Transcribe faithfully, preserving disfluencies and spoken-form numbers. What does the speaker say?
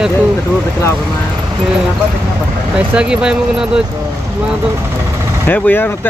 पैसा की भाई मुकना तो मा तो है भैया।